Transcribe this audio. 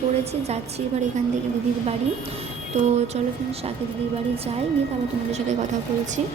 পড়েছি, যাচ্ছি এবার এখান থেকে দিদির বাড়ি। তো চলো ফ্রেন্ডস, আগে দিদির বাড়ি যাই, নিয়ে তারপর তোমাদের সাথে কথা বলছি।